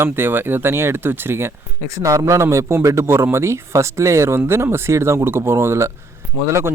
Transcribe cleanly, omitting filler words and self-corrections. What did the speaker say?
தேவை. இதை தனியாக எடுத்து வச்சுருக்கேன். நெக்ஸ்ட் நார்மலாக நம்ம எப்பவும் பெட்டு போடுற மாதிரி ஃபஸ்ட் லேயர் வந்து நம்ம சீடு தான் கொடுக்க போகிறோம். இதில் முதல்ல கொஞ்சம்.